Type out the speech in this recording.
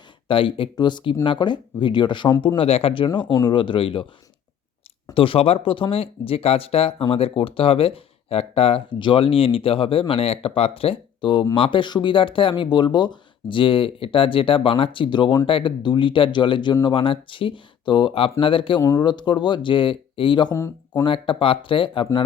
তাই একটুও স্কিপ না করে ভিডিওটা সম্পূর্ণ দেখার জন্য অনুরোধ রইল। তো সবার প্রথমে যে কাজটা আমাদের করতে হবে, একটা জল নিয়ে নিতে হবে, মানে একটা পাত্রে। তো মাপের সুবিধার্থে আমি বলবো যে এটা যেটা বানাচ্ছি দ্রবণটা, এটা 2 লিটার জলের জন্য বানাচ্ছি। তো আপনাদেরকে অনুরোধ করব যে এই রকম কোনো একটা পাত্রে আপনারা।